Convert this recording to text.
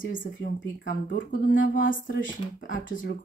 Să fiu un pic cam dur cu dumneavoastră și acest lucru.